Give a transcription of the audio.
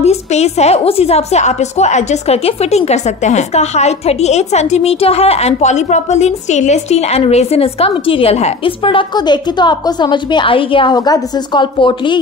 भी स्पेस है उस हिसाब से आप इसको एडजस्ट करके फिटिंग कर सकते हैं। इसका हाइट 38 सेंटीमीटर है and polypropylene, stainless steel and resin इसका मटेरियल है। इस प्रोडक्ट को देख के तो आपको समझ में आ ही गया होगा, this is called पोटली।